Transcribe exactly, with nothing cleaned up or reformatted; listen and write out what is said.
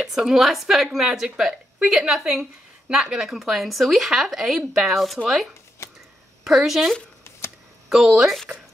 Some last pack magic, but we get nothing. Not gonna complain. So we have a Baltoy, Persian, Golurk,